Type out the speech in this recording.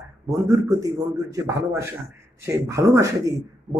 বন্ধুর প্রতি বন্ধুর যে ভালোবাসা, সেই ভালোবাসাকে।